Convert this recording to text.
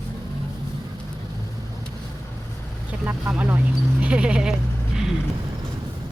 เคล็ดลับความอร่อย